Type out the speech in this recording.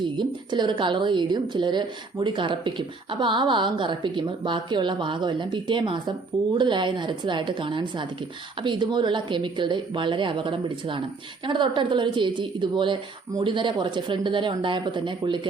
ചെയ്യും, ചിലവർ കളർ ചെയ്യും, ചിലർ മുടി കറപ്പിക്കും. അപ്പോൾ ആ ഭാഗം കറപ്പിക്കുമ്പോൾ ബാക്കിയുള്ള ഭാഗമെല്ലാം പിറ്റേ മാസം കൂടുതലായി നരച്ചതായിട്ട് കാണാൻ സാധിക്കും. അപ്പോൾ ഇതുപോലുള്ള കെമിക്കൽ ഡൈ വളരെ അപകടം പിടിച്ചതാണ്. ഞങ്ങളുടെ തൊട്ടടുത്തുള്ളൊരു ചേച്ചി ഇതുപോലെ മുടി നര കുറച്ച് ഫ്രണ്ട് നര ഉണ്ടായപ്പോൾ തന്നെ പുള്ളിക്ക്.